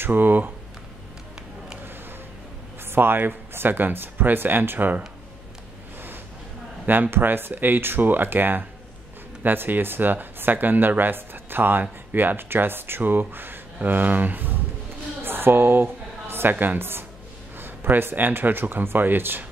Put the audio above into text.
To 5 seconds. Press enter. Then press A2 again. That is second rest time. We adjust to 4 seconds. Press enter to confirm it.